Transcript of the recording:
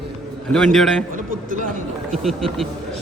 എന്റെ വണ്ടി എവിടെ?